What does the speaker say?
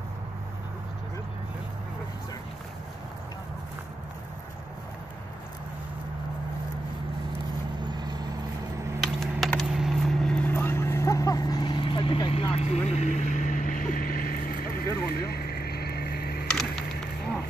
I think I knocked you into me. That was a good one, dude. Oh.